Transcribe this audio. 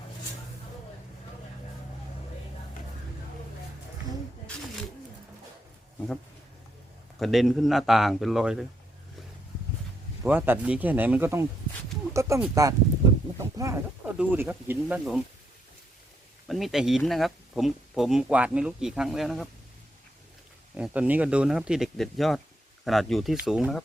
นะครับ กระเด็นขึ้นหน้าต่างเป็นรอยเลย เพราะว่าตัดดีแค่ไหนมันก็ต้องตัดมันต้องพลาดครับก็ดูดิครับหินบ้านผม มันมีแต่หินนะครับ ผมกวาดไม่รู้กี่ครั้งแล้วนะครับ ตอนนี้ก็ดูนะครับที่เด็กเด็ดยอดขนาดอยู่ที่สูงนะครับ